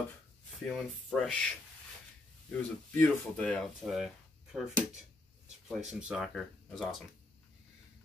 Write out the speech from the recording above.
Feeling fresh. It was a beautiful day out today. Perfect to play some soccer. It was awesome.